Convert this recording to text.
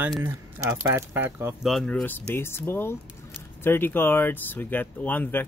One fat pack of Donruss Baseball, 30 cards. We got one.